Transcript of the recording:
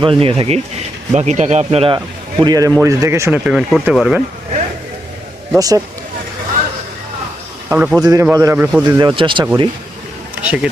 নিয়ে থাকি, বাকি টাকা আপনারা কুরিয়ারে মরিচ দেখে শুনে পেমেন্ট করতে পারবেন। দর্শক, আমরা প্রতিদিন বাজারে আমরা প্রতিদিন দেওয়ার চেষ্টা করি, সেক্ষেত্রে।